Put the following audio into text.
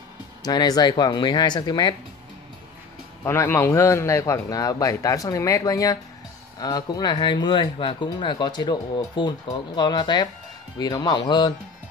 Loại này dày khoảng 12 cm. Còn loại mỏng hơn này khoảng 7-8 cm bác nhá. Cũng là 20 và cũng là có chế độ full, cũng có loa tép vì nó mỏng hơn.